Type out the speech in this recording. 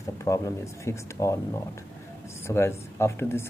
The problem is fixed or not. So guys, after this